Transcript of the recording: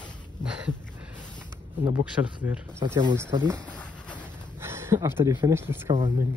On the bookshelf there. Satyam will study. After you finish, let's come and make.